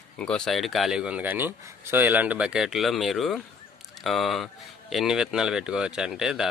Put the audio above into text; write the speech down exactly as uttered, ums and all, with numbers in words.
ఇంకో సైడ్ ఖాళీగా ఉంది కానీ. సో ఇలాంటి బకెట్లో మీరు ఎన్ని విత్తనాలు పెట్టుకోవచ్చు అంటే.